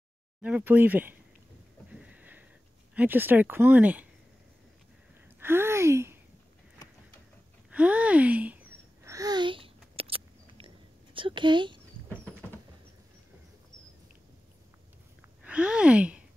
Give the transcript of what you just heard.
Never believe it. I just started calling it. Hi. Hi. Hi. It's okay. Hi.